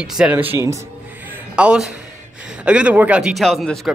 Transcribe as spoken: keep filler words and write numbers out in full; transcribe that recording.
Each set of machines. I'll, I'll give the workout details in the description.